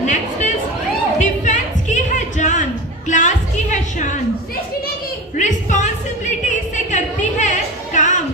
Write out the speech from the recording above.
Next is defence की है जान, क्लास की है शान, रिस्पॉन्सिबिलिटी से करती है काम।